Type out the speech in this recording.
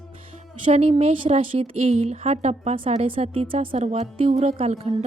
शनी मेष राशीत येईल. हा टप्पा साडेसातीचा सर्वात तीव्र कालखंड.